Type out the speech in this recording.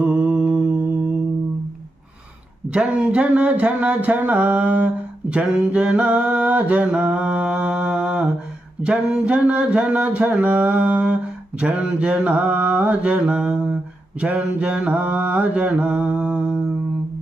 ఝన్ ఝన ఝన ఝన ఝన్ జన జన ఝన్ ఝన ఝన ఝన ఝన్ జన జన ఝన్ జన జన.